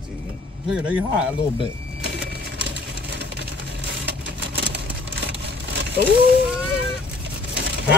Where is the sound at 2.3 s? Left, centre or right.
Right.